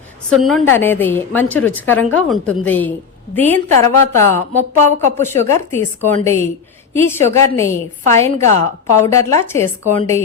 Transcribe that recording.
సున్నుండ అనేది మంచి రుచికరంగా ఉంటుంది. దీని తర్వాత 3/4 కప్పు షుగర్ తీసుకోండి. ఈ షుగర్ని ఫైన్గా పౌడర్లా చేసుకోండి.